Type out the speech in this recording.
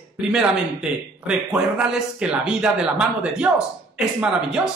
Primeramente, recuérdales que la vida de la mano de Dios es maravillosa.